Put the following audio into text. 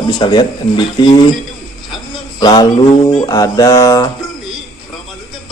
Bisa lihat NBT, lalu ada.